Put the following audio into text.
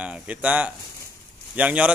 Nah, kita yang nyoret.